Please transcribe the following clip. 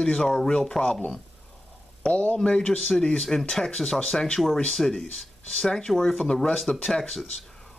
Cities are a real problem. All major cities in Texas are sanctuary cities, sanctuary from the rest of Texas.